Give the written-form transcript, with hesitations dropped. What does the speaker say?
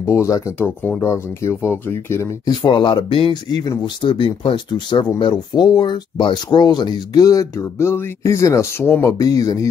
Bullseye can throw corn dogs and kill folks. Are you kidding me? He's fought a lot of beings, even withstood being punched through several metal floors by Skrulls, and he's good. Durability. He's in a swarm of bees and he's